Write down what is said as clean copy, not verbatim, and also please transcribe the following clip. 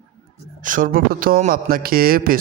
সর্বপ্রথম আপনাকে।